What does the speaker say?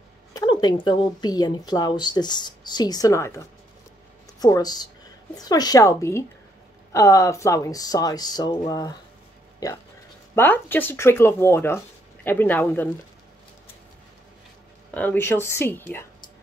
I don't think there will be any flowers this season either for us. This one shall be flowering size, so yeah. But just a trickle of water every now and then. And we shall see.